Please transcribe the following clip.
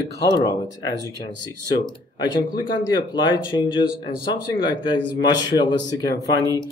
The color of it, as you can see. So I can click on the apply changes, and something like that is much realistic and funny.